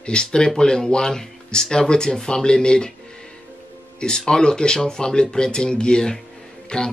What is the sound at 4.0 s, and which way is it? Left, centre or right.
Speech, centre.